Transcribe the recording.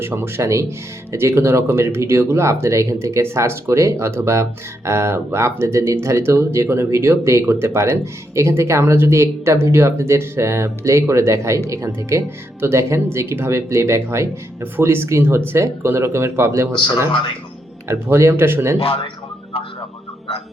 সমস্যা নেই। যে কোনো রকমের ভিডিওগুলো আপনারা এখান থেকে সার্চ করে অথবা আপনাদের নির্ধারিত যে কোনো ভিডিও প্লে করতে পারেন। এখান থেকে আমরা যদি একটা ভিডিও আপনাদের প্লে করে দেখাই এখান থেকে, তো দেখেন যে কিভাবে প্লেব্যাক হয়, ফুল স্ক্রিন হচ্ছে, কোনো রকমের প্রবলেম হচ্ছে না। আর ভলিউমটা শুনেন।